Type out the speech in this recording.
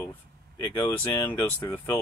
It goes in, goes through the filter.